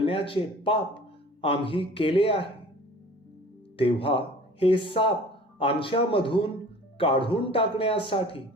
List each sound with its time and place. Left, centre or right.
0.0 s speech: left
3.8 s speech: left